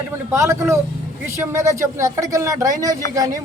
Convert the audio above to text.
పాలకులు విషయం మీద చెప్తున్నారు. ఎక్కడికి వెళ్ళినా డ్రైనేజీ కానీ.